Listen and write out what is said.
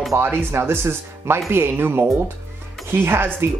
Bodies. Now this might be a new mold. He has the